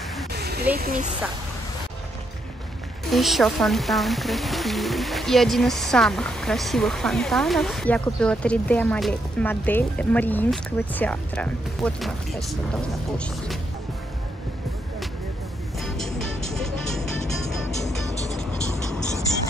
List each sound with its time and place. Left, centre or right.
0.3 s a sound: right
0.7 s speech: right
3.1 s speech: centre
15.8 s music: centre